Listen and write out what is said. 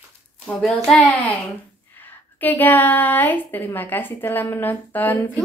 Mobil tank. Oke guys, terima kasih telah menonton.